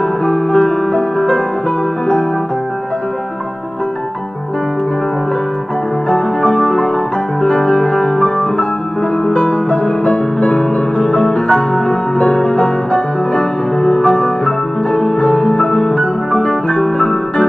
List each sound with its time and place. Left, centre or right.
0.2 s music: left
6.0 s music: left